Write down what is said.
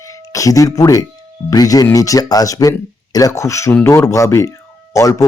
খিদিরপুরে ব্রিজের নিচে আসবেন, এরা খুব সুন্দরভাবে অল্প।